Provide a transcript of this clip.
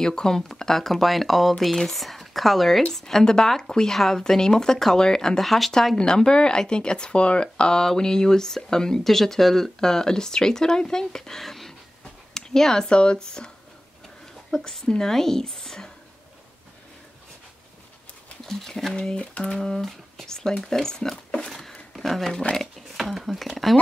You combine all these colors. In the back we have the name of the color and the hashtag number. I think it's for when you use digital Illustrator, I think. Yeah, so it's looks nice. Okay, just like this. No, the other way. Okay, I